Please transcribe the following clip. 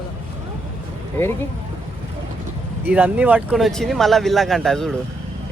ఏడికి ఇదన్నీ పట్టుకొని వచ్చింది మళ్ళీ విల్లాకంట చూడు.